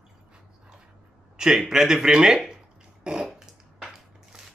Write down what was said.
Ce, e prea devreme?